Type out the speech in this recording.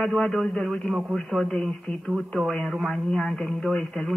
Graduados del último curso de instituto en Rumanía han tenido este lunes.